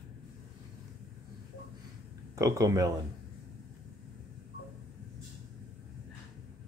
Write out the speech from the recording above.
Cocomelon.